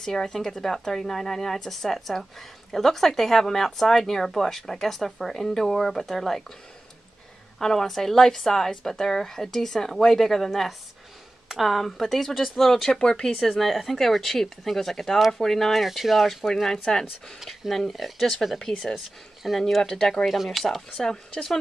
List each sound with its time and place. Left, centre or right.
0.0 s speech: centre
7.5 s speech: centre
13.0 s speech: centre
13.6 s speech: centre
15.7 s speech: centre
19.6 s speech: centre
20.6 s speech: centre
21.0 s speech: centre